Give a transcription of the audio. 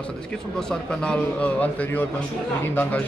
S-a deschis un dosar penal anterior privind angajarea.